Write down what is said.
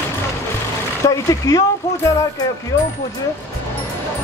자, 이제 귀여운 포즈 하나 할까요? 귀여운 포즈.